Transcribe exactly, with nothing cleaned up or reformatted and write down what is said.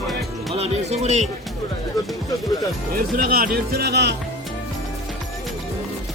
বলো দেড়শো করে, দেড়শো টাকা, দেড়শো টাকা।